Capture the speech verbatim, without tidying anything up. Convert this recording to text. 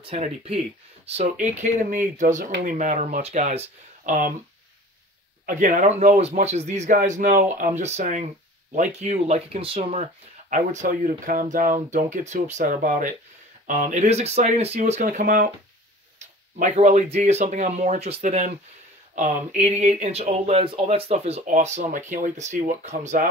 ten eighty p. So eight K to me doesn't really matter much, guys. Um, again, I don't know as much as these guys know. I'm just saying, like you, like a consumer, I would tell you to calm down. Don't get too upset about it. Um, it is exciting to see what's gonna come out. Micro L E D is something I'm more interested in. Um, eighty-eight inch OLEDs, all that stuff is awesome. I can't wait to see what comes out.